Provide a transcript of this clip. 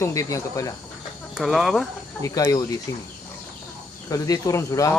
Dia punya kepala. Kalau apa? Dikayuh di sini. Kalau dia turun sudah.